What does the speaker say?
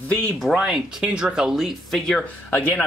The Brian Kendrick Elite figure. Again, I